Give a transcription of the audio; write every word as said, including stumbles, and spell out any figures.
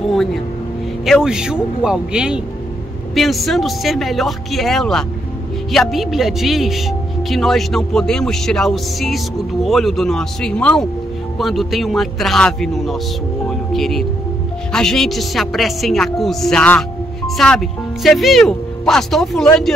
Eu julgo alguém pensando ser melhor que ela. E a Bíblia diz que nós não podemos tirar o cisco do olho do nosso irmão quando tem uma trave no nosso olho, querido. A gente se apressa em acusar, sabe? Você viu? Pastor fulano de